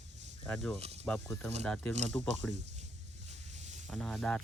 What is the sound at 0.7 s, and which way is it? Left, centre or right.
Speech, centre.